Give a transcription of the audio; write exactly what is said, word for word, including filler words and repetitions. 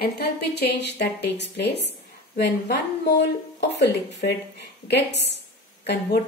Enthalpy change that takes place when one mole of a liquid gets converted.